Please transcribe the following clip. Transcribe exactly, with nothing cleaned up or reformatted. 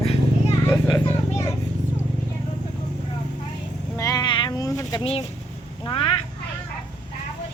แม่มันก็มี เนาะ